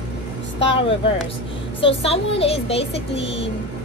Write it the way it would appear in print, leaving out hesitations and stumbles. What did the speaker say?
Star reverse. So someone is basically